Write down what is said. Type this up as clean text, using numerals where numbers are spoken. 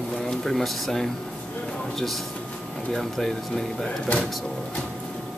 Pretty much the same. It's just we haven't played as many back-to-backs or.